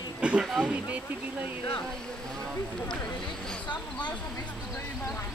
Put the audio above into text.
A u Iveti bila i.